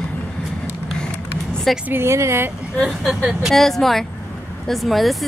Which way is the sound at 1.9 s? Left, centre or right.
Right.